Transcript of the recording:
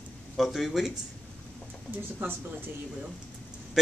Or 3 weeks? There's a possibility you will.